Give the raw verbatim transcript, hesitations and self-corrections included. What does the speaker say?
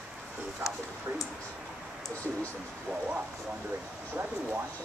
To the top of the trees. You'll see these things blow up, wondering, should I be watching?